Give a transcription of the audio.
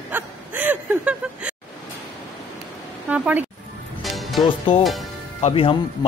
हाँ, पानी। दोस्तों अभी हम।